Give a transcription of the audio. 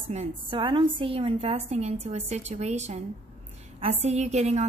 So I don't see you investing into a situation. I see you getting on